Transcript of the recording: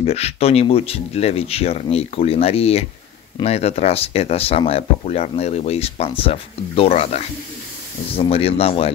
Что-нибудь для вечерней кулинарии. На этот раз это самая популярная рыба испанцев – дорадо. Замариновали.